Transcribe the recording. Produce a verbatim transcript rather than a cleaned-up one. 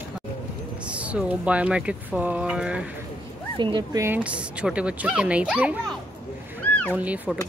So biometric for fingerprints छोटे बच्चों के नहीं थे, ओनली फोटो।